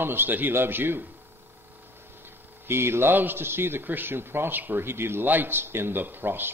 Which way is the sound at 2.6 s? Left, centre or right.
Right.